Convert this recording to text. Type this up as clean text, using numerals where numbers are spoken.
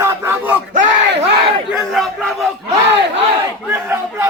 પ્રમુખ, જિલ્લા પ્રમુખ, જિલ્લા.